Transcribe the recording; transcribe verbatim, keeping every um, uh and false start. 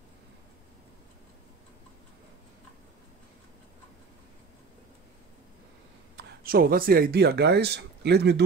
So that's the idea, guys. Let me do